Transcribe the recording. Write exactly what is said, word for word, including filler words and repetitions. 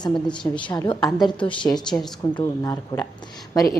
సంబంధించిన విషయాలు అందరితో షేర్ చేసుకుంటూ ఉన్నారు కూడా. మరి.